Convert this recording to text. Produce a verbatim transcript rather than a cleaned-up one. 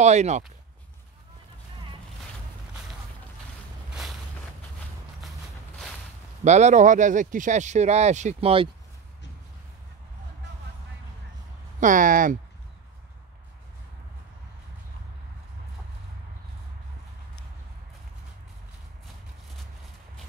Talajnak. Belerohad, ez egy kis eső ráesik majd. Nem.